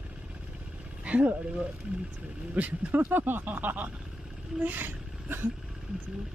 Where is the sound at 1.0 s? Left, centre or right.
Right.